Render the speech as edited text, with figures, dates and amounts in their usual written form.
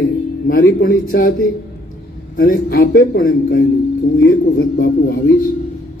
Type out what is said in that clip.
મારી પણ ઈચ્છા હતી અને આપે પણ એમ કહેલું કે હું એક વખત બાપુ આવીશ.